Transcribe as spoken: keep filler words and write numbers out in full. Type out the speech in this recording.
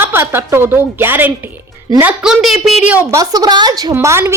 ತಟ್ಟೋದು guarantee. ನಕ್ಕುಂದಿ PDO Basavaraj, Manvi.